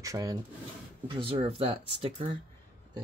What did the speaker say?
Try and preserve that sticker.